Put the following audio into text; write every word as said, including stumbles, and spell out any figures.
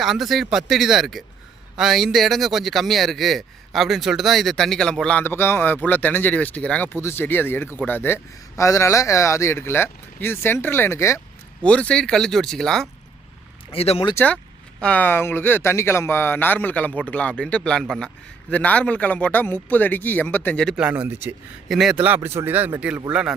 அந்த சைடு பத்தடி தான் இருக்குது. இந்த இடங்க கொஞ்சம் கம்மியாக இருக்குது அப்படின்னு சொல்லிட்டு தான் இது தண்ணி களம் போடலாம். அந்த பக்கம் ஃபுல்லாக தென்னஞ்செடி வச்சுட்டுக்கிறாங்க, புது செடி, அது எடுக்கக்கூடாது, அதனால் அது எடுக்கலை. இது சென்டரில் எனக்கு ஒரு சைடு கல் ஜோடிச்சிக்கலாம். இதை முழிச்சா உங்களுக்கு தண்ணி களம் நார்மல் களம் போட்டுக்கலாம் அப்படின்ட்டு பிளான் பண்ணேன். இது நார்மல் களம் போட்டால் முப்பது அடிக்கு எண்பத்தஞ்சு அடி பிளான் வந்துச்சு. நேற்றுலாம் அப்படி சொல்லி தான் மெட்டீரியல் ஃபுல்லாக நான்.